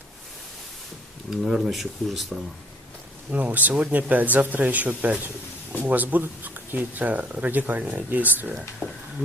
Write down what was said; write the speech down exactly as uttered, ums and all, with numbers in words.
Наверное, еще хуже стало. Ну, сегодня пять, завтра еще пять. У вас будут какие-то радикальные действия?